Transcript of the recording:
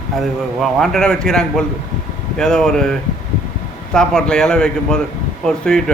அது வாண்டடாக வச்சுக்கிறாங்க போல். ஏதோ ஒரு சாப்பாட்டில் இலை வைக்கும்போது ஒரு ஸ்வீட்.